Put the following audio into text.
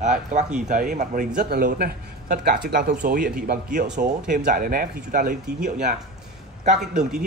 Đấy, các bác nhìn thấy mặt màn hình rất là lớn này. Tất cả chức năng thông số hiển thị bằng ký hiệu số, thêm giải đèn ép khi chúng ta lấy tín hiệu nhà. Các cái đường tín hiệu.